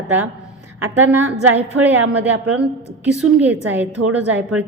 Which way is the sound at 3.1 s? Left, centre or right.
Centre.